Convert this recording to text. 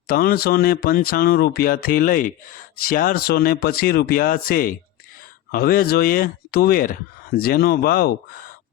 395 રૂપિયાથી લઈ 425 રૂપિયા છે. હવે જોઈએ તુવેર, જેનો ભાવ